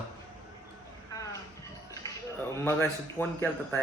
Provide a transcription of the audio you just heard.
मग अशी फोन केला.